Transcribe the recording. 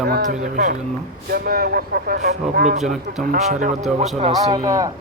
জামাত হয়ে যাবে, সেজন্য সব লোকজন একদম সারিবদ্ধভাবে চলে আসছে।